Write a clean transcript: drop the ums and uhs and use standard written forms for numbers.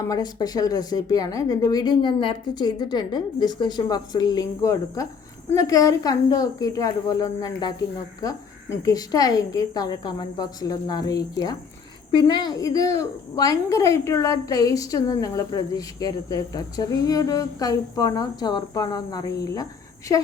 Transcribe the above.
നമ്മുടെ സ്പെഷ്യൽ റെസിപ്പിയാണ്. ഇതിന്റെ വീഡിയോ ഞാൻ നേരത്തെ ചെയ്തിട്ടുണ്ട്. ഡിസ്ക്രിപ്ഷൻ ബോക്സിൽ ലിങ്ക് കൊടുക്കുക. ഒന്ന് കയറി കണ്ടു നോക്കിയിട്ട് അതുപോലെ ഒന്ന് ഉണ്ടാക്കി നോക്കുക. നിങ്ങൾക്ക് ഇഷ്ടമായെങ്കിൽ താഴെ കമൻറ്റ് ബോക്സിലൊന്ന് അറിയിക്കുക. പിന്നെ ഇത് ഭയങ്കരമായിട്ടുള്ള ടേസ്റ്റൊന്നും നിങ്ങൾ പ്രതീക്ഷിക്കരുത് കേട്ടോ. ചെറിയൊരു കയ്പാണോ ചവർപ്പാണോ എന്നറിയില്ല, പക്ഷേ.